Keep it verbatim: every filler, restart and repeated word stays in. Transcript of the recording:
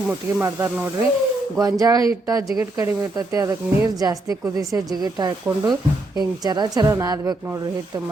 ಮುಟ್ಗಿ ಮಾಡ್ತಾರೆ ನೋಡ್ರಿ. ಗೊಂಜಾಳ ಹಿಟ್ಟು ಜಿಗಿಟ್ ಕಡಿಮೆ ಇರ್ತೈತಿ, ಅದಕ್ಕೆ ನೀರು ಜಾಸ್ತಿ ಕುದಿಸಿ ಜಿಗಿಟ್ ಹಾಕ್ಕೊಂಡು ಹಿಂಗೆ ಚರ ಚರ ನಾದ್ಬೇಕು ನೋಡ್ರಿ ಹಿಟ್ಟು.